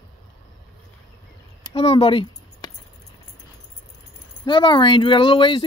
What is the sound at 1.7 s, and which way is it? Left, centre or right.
Speech, left.